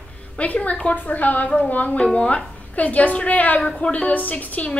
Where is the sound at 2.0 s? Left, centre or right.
Left.